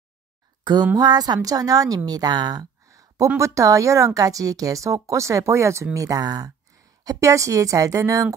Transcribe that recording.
금화 3,000원입니다. 봄부터 여름까지 계속 꽃을 보여줍니다. 햇볕이 잘 드는